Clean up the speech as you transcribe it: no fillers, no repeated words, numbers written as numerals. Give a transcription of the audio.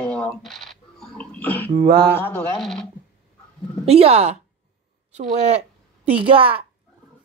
Ini, Mam. Dua. Satu kan? Iya. Suwe. Tiga.